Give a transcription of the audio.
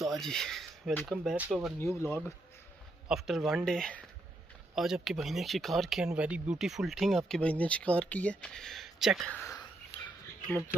तो आज welcome back to our new vlog after one day। आज आपके भाई ने शिकार किया and very beautiful thing आपके भाई ने शिकार की है। चेक, मतलब।